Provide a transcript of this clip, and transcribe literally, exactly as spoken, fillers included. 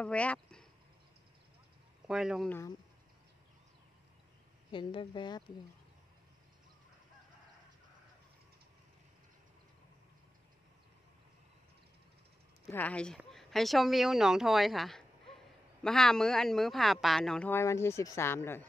แวบ ควายลงน้ำ เห็นแวบๆอยู่ ค่ะให้ให้ชมวิวหนองทอยค่ะ มาห้ามื้ออันมื้อผ่าป่าหนองทอยวันที่สิบสามเลย